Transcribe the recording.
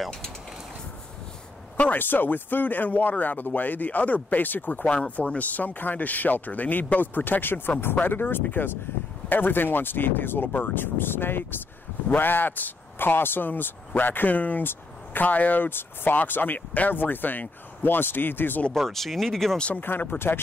All right, so with food and water out of the way, the other basic requirement for them is some kind of shelter. They need both protection from predators, because everything wants to eat these little birds, from snakes, rats, possums, raccoons, coyotes, fox. I mean, everything wants to eat these little birds. So you need to give them some kind of protection.